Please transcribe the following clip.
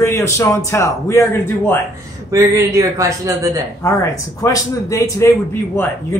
Radio Show and Tell. We are going to do what? We're going to do a question of the day. All right, so question of the day today would be what? You're going